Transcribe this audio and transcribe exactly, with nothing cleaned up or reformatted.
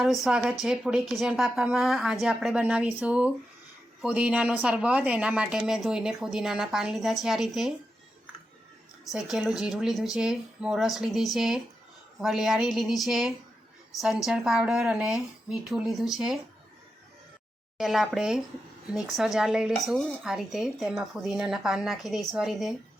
મારું સ્વાગત છે ફૂડી કિચન પાપામાં. આજે આપણે બનાવીશું ફુદીનાનો શરબત. એના માટે મેં ધોઈને ફુદીનાના પાન લીધા છે. આ રીતે શેકેલું જીરું લીધું છે, મોરસ લીધી છે, વલિયારી લીધી છે, સંચળ પાવડર અને મીઠું લીધું છે. પહેલાં આપણે મિક્સર જાર લઈ લઈશું આ રીતે, તેમાં ફુદીનાના પાન નાખી દઈશું આ રીતે.